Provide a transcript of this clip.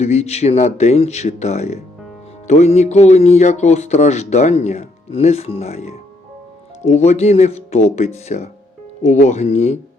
Двічі на день читає, той ніколи ніякого страждання не знає. У воді не втопиться, у вогні.